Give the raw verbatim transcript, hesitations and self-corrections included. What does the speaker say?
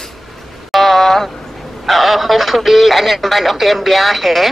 Oo, oo, hopefully, ano naman, okay ang biyahe.